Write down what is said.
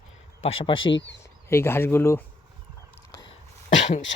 পাশাপাশি এই ঘাসগুলো।